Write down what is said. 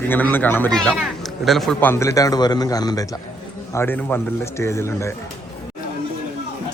ഇങ്ങനെയൊന്നും കാണാൻ പറ്റില്ല. ഇവിടെ ഫുൾ പന്തലിട്ടാണ്ട് വേറെ ഒന്നും കാണുന്നുണ്ടായിട്ടില്ല. ആടെയും പന്തലിന്റെ സ്റ്റേജിലുണ്ടായി.